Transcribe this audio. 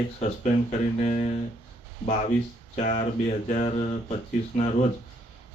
Suspend કરીને 22/4/2025ના રોજ.